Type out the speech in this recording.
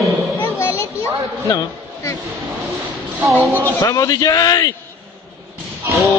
¿Te duele, tío? No. Ah. ¡Vamos, DJ!